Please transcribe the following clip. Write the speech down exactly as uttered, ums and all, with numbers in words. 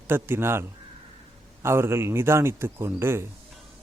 சத்தத்தினால் அவர்கள் நிதானித்து கொண்டு.